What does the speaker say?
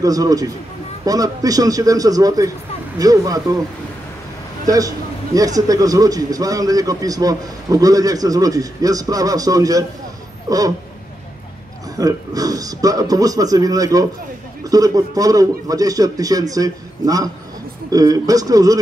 Zwrócić. Ponad 1700 zł wziął VAT-u. Też nie chcę tego zwrócić. Wysłałem do niego pismo, w ogóle nie chcę zwrócić. Jest sprawa w sądzie o powództwa cywilnego, który pobrał 20 tysięcy na bez klauzuli.